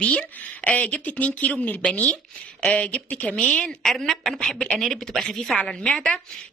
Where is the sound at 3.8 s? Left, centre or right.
Centre.